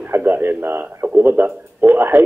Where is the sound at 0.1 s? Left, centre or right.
Right.